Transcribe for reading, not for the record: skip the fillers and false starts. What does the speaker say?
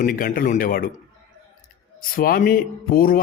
కొన్ని గంటలు ఉండేవాడు. స్వామి పూర్వ.